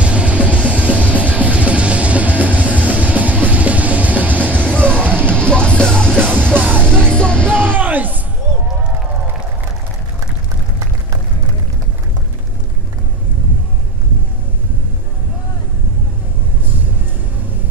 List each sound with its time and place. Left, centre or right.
0.0 s music: right
5.3 s music: left
6.6 s music: right
7.2 s music: left
7.6 s music: right